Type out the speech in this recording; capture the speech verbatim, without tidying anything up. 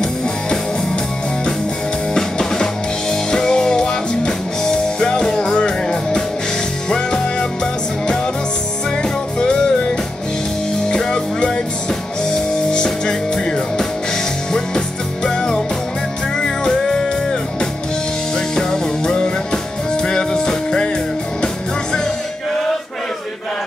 Go watch down the ring. When I am messing not a single thing. Cufflinks, stick pin. When Mister Bell, I'm gonna do you in. They come a running as fast as I can. 'Cause every girl's crazy about.